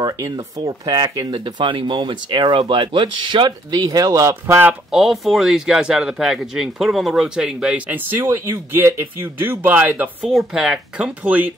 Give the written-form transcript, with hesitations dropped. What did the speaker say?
are in the 4-pack in the Defining Moments era, but let's shut the hell up, pop all four of these guys out of the packaging, put them on the rotating base, and see what you get if you do buy the 4-pack complete.